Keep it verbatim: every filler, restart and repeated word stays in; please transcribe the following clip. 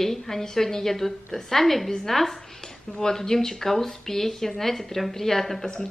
Они сегодня едут сами, без нас. Вот, у Димчика успехи, знаете, прям приятно посмотреть.